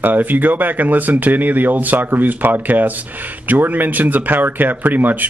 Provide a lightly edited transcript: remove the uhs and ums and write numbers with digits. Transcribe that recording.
If you go back and listen to any of the old Sock Reviews podcasts, Jordan mentions a PowerCat pretty much